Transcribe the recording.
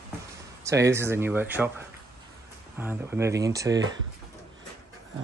So this is a new workshop that we're moving into.